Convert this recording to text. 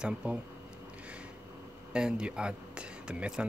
Example, and you add the methanol.